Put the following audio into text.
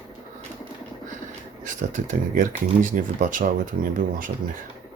Niestety te gierki nic nie wybaczały, tu nie było żadnych.